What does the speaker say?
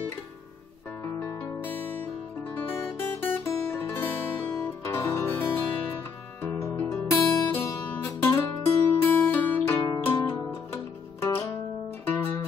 (no speech)